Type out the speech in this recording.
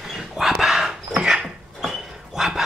Guapa, mira. Guapa.